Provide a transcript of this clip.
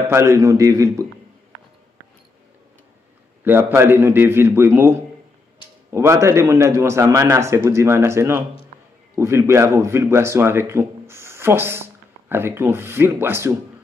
Pale nou de vil, lè ap pale nou de vilbre mo, ou pa tande moun nan di konsa Manasè pou di Manasè, non. Ou vilbre avè yon vibrasyon, avèk yon fòs, avèk yon vibrasyon.